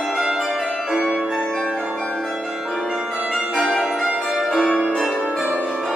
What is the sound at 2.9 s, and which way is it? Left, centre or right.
Music, centre.